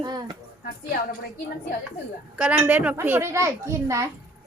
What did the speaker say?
หักเสี่ยวนะบ่ได้กินน้ำเสี่ยวจักเถื่อ กำลังเด็ดหมากพริก มันบ่ได้กินนะ